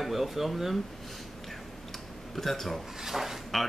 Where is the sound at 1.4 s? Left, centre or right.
Centre.